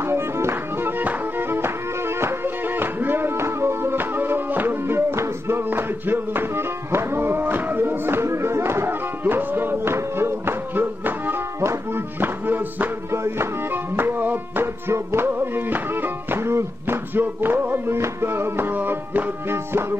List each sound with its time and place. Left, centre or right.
0.0 s music: right